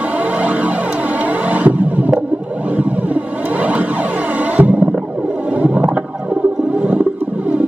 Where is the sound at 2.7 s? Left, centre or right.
Right.